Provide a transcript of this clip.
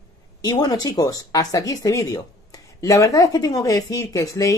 Y bueno chicos, hasta aquí este vídeo. La verdad es que tengo que decir que Slate